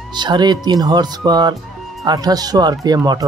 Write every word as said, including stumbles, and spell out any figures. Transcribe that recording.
সাড়ে তিন horse power আঠাশশো আরপিএম মোটর।